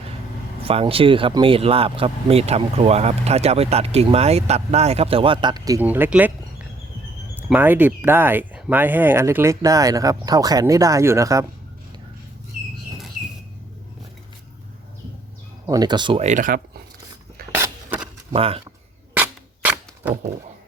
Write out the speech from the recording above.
ฟังชื่อครับมีดลาบครับมีดทำครัวครับ ถ้าจะไปตัดกิ่งไม้ตัดได้ครับ แต่ว่าตัดกิ่งเล็กๆ ไม้ดิบได้ ไม้แห้งอันเล็ก ๆ ได้นะครับ เท่าแขนนี่ได้อยู่นะครับ อันนี้ก็สวยนะครับ มา โอ้โห